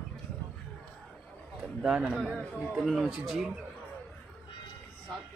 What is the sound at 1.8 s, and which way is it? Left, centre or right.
Speech, centre.